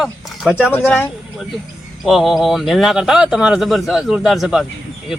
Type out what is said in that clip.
50માં જ કરાય. ઓહો હો, મેલ ના કરતા હો, તમારો જબરજસ્ત જોરદાર છે પાછું.